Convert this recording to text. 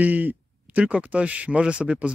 I tylko ktoś może sobie pozwolić.